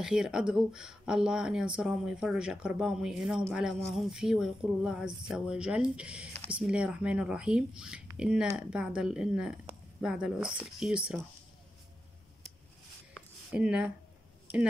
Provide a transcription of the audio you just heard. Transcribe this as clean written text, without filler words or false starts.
خير. أدعو الله أن ينصرهم ويفرج كربهم ويعينهم على ما هم فيه. ويقول الله عز وجل: بسم الله الرحمن الرحيم، إن بعد العسر يسرا. إن.